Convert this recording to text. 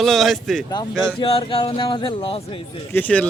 বলো ভাইস্তে। দাম বেশি হওয়ার কারণে আমাদের লস হয়েছে। কিসের?